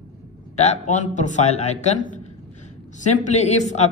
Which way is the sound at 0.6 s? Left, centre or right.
Left.